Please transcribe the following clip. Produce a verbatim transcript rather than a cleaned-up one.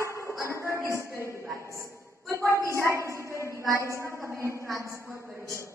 To another digital device. કોઈ પણ બીજા ડિજિટલ ડિવાઇસમાં તમે એને ટ્રાન્સફર કરી શકો.